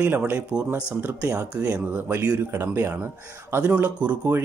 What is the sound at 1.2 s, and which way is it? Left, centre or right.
Speech, right.